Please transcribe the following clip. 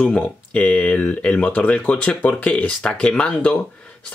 El motor del coche porque está quemando.